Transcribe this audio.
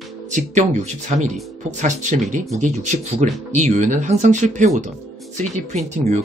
직경 64mm, 폭 47mm, 무게 69g. 이 요요는 항상 실패해오던 3D 프린팅 요요.